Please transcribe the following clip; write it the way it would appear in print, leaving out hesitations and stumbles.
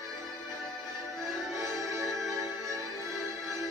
(no speech)